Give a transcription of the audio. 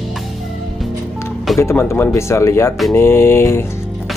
Oke, teman-teman bisa lihat ini.